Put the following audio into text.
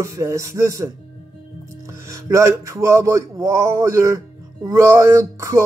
Listen. Like troubled water running.